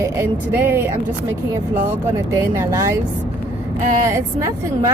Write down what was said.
And today I'm just making a vlog on a day in our lives. It's nothing much.